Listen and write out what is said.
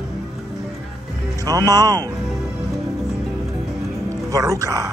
Come on. Veruca.